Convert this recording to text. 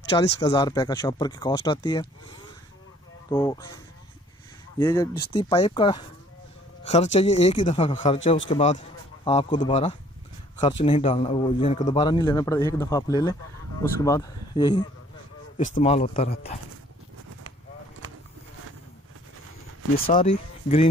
40,000 रुपये का शॉपर की कॉस्ट आती है। तो ये जो जितनी पाइप का ख़र्च है ये एक ही दफ़ा का ख़र्च है, उसके बाद आपको दोबारा ख़र्च नहीं डालना, वो यानी कि दोबारा नहीं लेना पड़ता, एक दफ़ा आप ले लें, उसके बाद यही इस्तेमाल होता रहता है। ये सारी ग्रीन।